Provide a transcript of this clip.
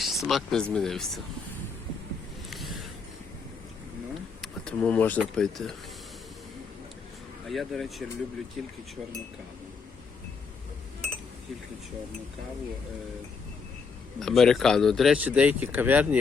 Смак не змінився. Ну, Тому можна пити. А я, до речі, люблю тільки чорну каву. Тільки чорну каву. Американо. До речі, деякі кав'ярні.